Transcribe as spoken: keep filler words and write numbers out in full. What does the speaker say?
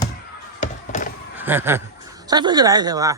ใช้ไฟก็ได้ใช่ปะ